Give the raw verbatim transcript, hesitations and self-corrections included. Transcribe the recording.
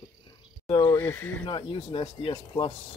So if you've not used an S D S Plus